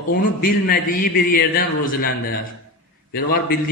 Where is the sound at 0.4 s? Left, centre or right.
Left.